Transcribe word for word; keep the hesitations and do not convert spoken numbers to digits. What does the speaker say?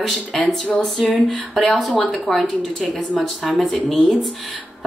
Wish it ends real soon, but I also want the quarantine to take as much time as it needs.